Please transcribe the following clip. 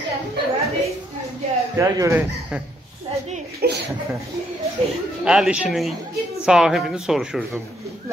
Gəl görək. Əl işinin sahibini soruşurdum.